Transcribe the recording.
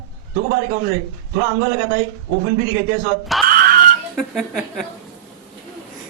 তোকে বাড়ি কোন রে? তোরা আঙ্গ এলাকাতাই ওপেন বিড়ি খাইতে আস।